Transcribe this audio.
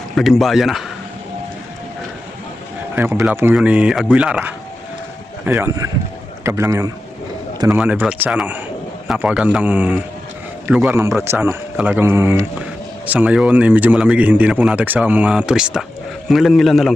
Naging bayan na. Ayun, kabila pong yun ni Aguilara. Ayan, kabilang yun. Ito naman ay Bracciano. Napakagandang lugar ng Bracciano. Talagang sa ngayon eh, medyo malamig, eh, hindi na po nadagsa ang mga turista. Mga ilan-ilan na lang.